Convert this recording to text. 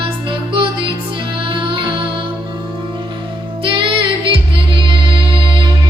Знаходиться, де вітер є.